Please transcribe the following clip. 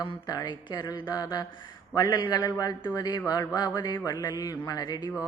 தழைக்கருள் தாதா. வள்ளல்களல் வாழ்த்துவதே வாழ்வாவதே வள்ளல் மலரடி.